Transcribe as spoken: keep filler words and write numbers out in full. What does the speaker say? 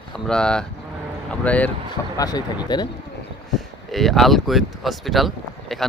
আমরা আমরা এর পাশেই থাকি, তাই না? এই আল কুয়েত হসপিটাল এখান।